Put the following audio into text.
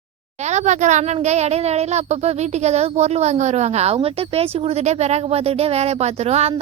வேலை பார்க்குற அண்ணனுங்க இடையில இடையில அப்பப்போ வீட்டுக்கு ஏதாவது பொருள் வாங்க வருவாங்க. அவங்கள்ட்ட பேச்சு கொடுத்துட்டே பிறகு பார்த்துக்கிட்டே வேலையை பார்த்துருவோம். அந்த